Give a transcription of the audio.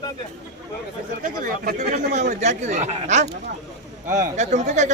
काय तुमचं काय?